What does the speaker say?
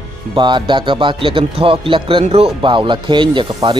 Ba da ka ba kila kentho kila kren ru ba ula khen ya ka.